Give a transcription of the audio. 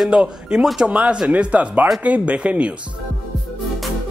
Y mucho más en estas Barcade VG News.